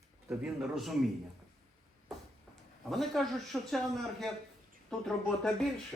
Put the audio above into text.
То він розуміє. А вони кажуть, що ця енергія, тут робота більше.